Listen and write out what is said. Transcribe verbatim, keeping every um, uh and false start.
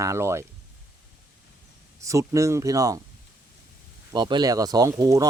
ห้าร้อย สุดหนึ่งพี่น้อง บอกไปแล้วก็สองคูเนาะ.